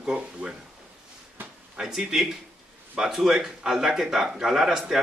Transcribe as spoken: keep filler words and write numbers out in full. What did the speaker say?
Duena. Aitzitik, batzuek aldaketa galaraztea.